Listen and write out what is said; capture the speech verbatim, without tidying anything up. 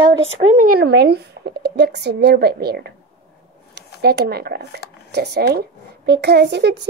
So the Screaming Enderman looks a little bit weird, like in Minecraft, just saying, because you could see.